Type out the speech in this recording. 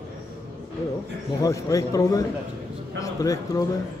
Mach eine Sprechprobe. Sprechprobe.